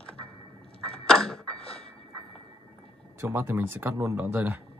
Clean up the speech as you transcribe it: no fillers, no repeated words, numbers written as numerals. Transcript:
Trước mắt thì mình sẽ cắt luôn đoạn dây này.